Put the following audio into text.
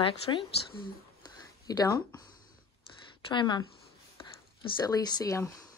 Black frames? You don't? Try them on. Let's at least see them.